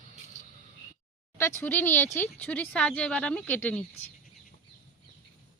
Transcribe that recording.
একটা ছুরি নিয়েছি, ছুরির সাহায্যে এবার আমি কেটে নিচ্ছি।